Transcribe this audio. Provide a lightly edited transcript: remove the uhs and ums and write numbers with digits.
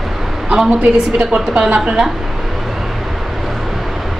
আমার মতো এই রেসিপিটা করতে পারেন আপনারা।